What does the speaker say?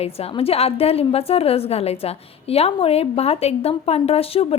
म्हणजे अर्ध्या लिंबाचा रस घालायचा. यामुळे भात एकदम पांढरा शुभ्र.